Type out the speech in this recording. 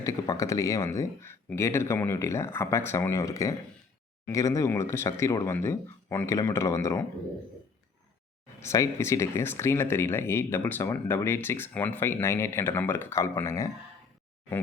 சைட்டுக்கு பக்கத்துலேயே வந்து கேட்டட் கம்யூனிட்டியில் அபேக்ஸ் அவென்யூ இருக்குது. இங்கேருந்து உங்களுக்கு சக்தி ரோடு வந்து 1 கிலோமீட்டரில் வந்துடும். சைட் விசிட்டுக்கு ஸ்க்ரீனில் தெரியல 8778861598 என்ற நம்பருக்கு கால் பண்ணுங்கள்.